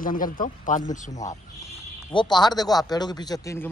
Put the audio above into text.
जानकारी देता हूँ, 5 मिनट सुनो आप। वो पहाड़ देखो आप, पेड़ों के पीछे 3 किलोमीटर।